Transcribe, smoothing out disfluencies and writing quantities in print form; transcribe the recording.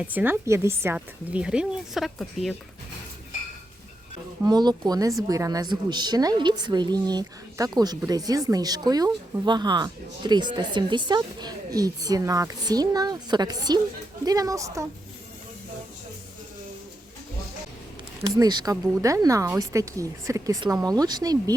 Ціна 52 гривні 40 копійок. Молоко незбиране згущене від своєї лінії. Також буде зі знижкою. Вага 370 і ціна акційна 47,90. Знижка буде на ось такий сир кисломолочний.